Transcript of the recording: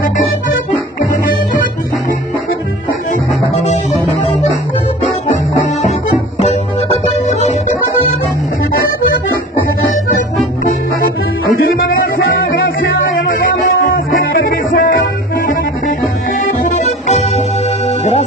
Muchísimas gracias, gracias, ya nos vamos, con permiso. Gracias.